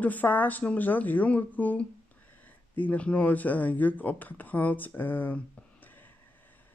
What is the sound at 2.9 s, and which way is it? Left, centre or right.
Speech, left.